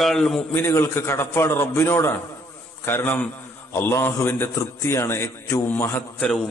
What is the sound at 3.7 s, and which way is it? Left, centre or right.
Speech, left.